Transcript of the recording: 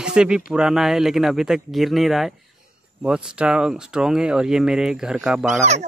से भी पुराना है, लेकिन अभी तक गिर नहीं रहा है, बहुत स्ट्रॉन्ग है। और ये मेरे घर का बाड़ा है।